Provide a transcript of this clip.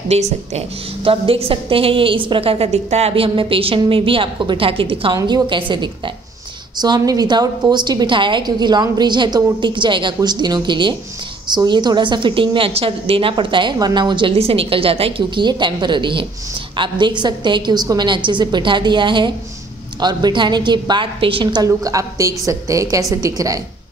दे सकते हैं। तो आप देख सकते हैं ये इस प्रकार का दिखता है। अभी मैं पेशेंट में भी आपको बिठा के दिखाऊंगी वो कैसे दिखता है। सो हमने विदाउट पोस्ट ही बिठाया है क्योंकि लॉन्ग ब्रिज है तो वो टिक जाएगा कुछ दिनों के लिए। सो ये थोड़ा सा फिटिंग में अच्छा देना पड़ता है, वरना वो जल्दी से निकल जाता है क्योंकि ये टेम्पररी है। आप देख सकते हैं कि उसको मैंने अच्छे से बिठा दिया है और बिठाने के बाद पेशेंट का लुक आप देख सकते हैं कैसे दिख रहा है।